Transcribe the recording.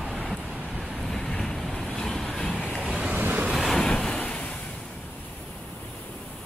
(no speech)